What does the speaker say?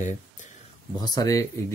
है। बहुत सारे।